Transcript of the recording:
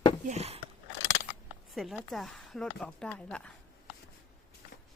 เย้ เสร็จแล้วจ้ะรถออกได้ละ